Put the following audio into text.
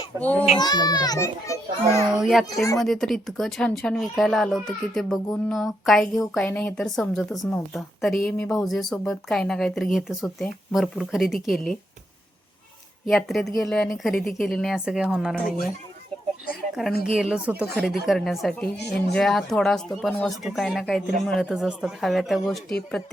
यात्रेमध्ये तर इतकं छान छान विकायला आलं होतं की ते बघून काय घेऊ काय नाही हे तर समजतच नव्हतं. तरी मी भाऊजेसोबत काही ना काहीतरी घेतच होते. भरपूर खरेदी केली. यात्रेत गेलो आणि खरेदी केली नाही असं काही होणार नाही आहे, कारण गेलोच होतो खरेदी करण्यासाठी. एन्जॉय हा थोडा असतो, पण वस्तू काही ना काहीतरी मिळतच असतात हव्या त्या गोष्टी प्रत्येक.